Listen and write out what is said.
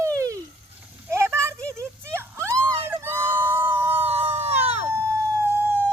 এবার দিয়ে দিচ্ছি।